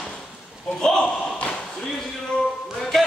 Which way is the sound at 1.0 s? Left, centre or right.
Left.